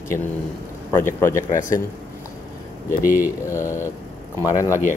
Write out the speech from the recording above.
Bikin project-project resin. Jadi kemarin lagi.